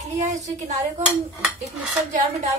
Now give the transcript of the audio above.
लिया है। इसे किनारे को हम एक मिक्सर जार में डाल।